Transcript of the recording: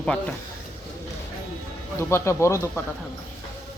দোপাট্টা, দোপাট্টা বড় দোপাট্টা থাকবে।